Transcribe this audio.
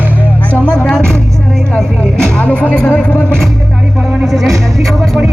સમજદાર તો ઈશારા કાફી. આ લોકોને તરત ખબર પડી કે તાળી પડવાની છે, જેને નથી ખબર પડી.